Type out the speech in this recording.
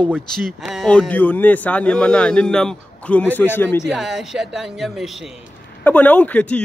W'akyi audio ne saa nneɛma no a ɛnenam kurom social media. Ɛnhyɛ da nyɛ me hwee. Ɛbɔ na wo ncreate.